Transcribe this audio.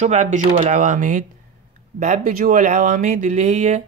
شو بعبي جوا العواميد؟ بعبي جوا العواميد اللي هي.